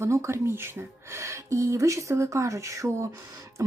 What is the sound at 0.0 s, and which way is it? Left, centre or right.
Speech, right.